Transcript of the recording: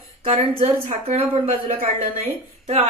कारण जर झाकण आपण बाजूला काढलं नाही तर.